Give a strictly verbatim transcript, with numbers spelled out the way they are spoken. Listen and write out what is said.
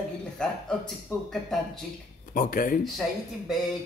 אגיד לך עוד סיפור קטנצ'יק. אוקיי. שהייתי ב...